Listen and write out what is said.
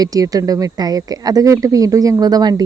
പറ്റിയിട്ടുണ്ട് മിഠായിയൊക്കെ. അത് കേട്ട് വീണ്ടും ഞങ്ങളിത് വണ്ടി.